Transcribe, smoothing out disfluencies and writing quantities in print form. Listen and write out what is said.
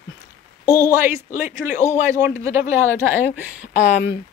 Always, literally always wanted the Deathly Hallow tattoo.